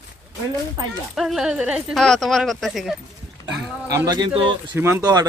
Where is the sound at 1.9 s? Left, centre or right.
Centre.